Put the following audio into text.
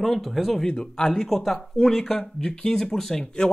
Pronto, resolvido. Alíquota única de 15%. Eu